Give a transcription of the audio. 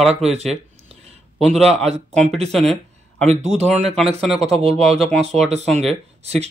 ফারাক রয়েছে। বন্ধুরা, আজ কম্পিটিশনে আমি দু ধরনের কানেকশানের কথা বলবো আহুজা 500 ওয়াটের সঙ্গে।